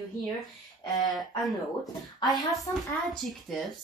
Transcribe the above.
Here a note. I have some adjectives.